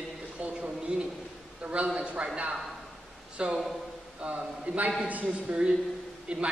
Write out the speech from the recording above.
The cultural meaning, the relevance right now. So it might be Teen Spirit, it might.